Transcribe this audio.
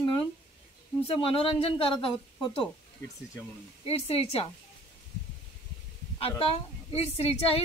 मिळून तुमचं मनोरंजन करत होतो. It's Richa म्हणून. It's Richa. आता it's Richa he.